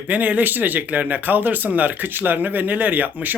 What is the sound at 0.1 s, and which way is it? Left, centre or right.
Speech, right.